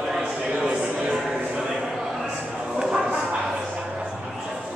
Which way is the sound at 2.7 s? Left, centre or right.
Centre.